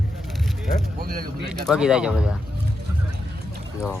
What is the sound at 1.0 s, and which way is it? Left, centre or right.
Speech, right.